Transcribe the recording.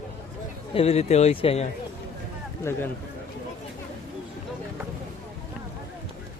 એવી રીતે હોય છે અહીંયા લગ્ન.